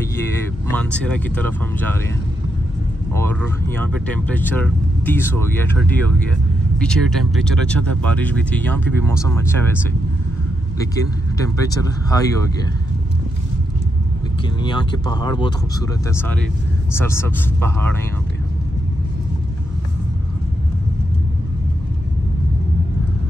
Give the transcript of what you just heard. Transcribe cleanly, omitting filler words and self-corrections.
ये मानसेरा की तरफ हम जा रहे हैं और यहाँ पे टेम्परेचर 30 हो गया, 30 हो गया। पीछे भी टेम्परेचर अच्छा था, बारिश भी थी, यहाँ पे भी मौसम अच्छा है वैसे, लेकिन टेम्परेचर हाई हो गया है। लेकिन यहाँ के पहाड़ बहुत खूबसूरत है, सारे सरसब्ज़ पहाड़ हैं यहाँ पे।